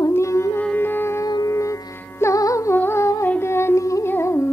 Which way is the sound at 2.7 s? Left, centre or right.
Left.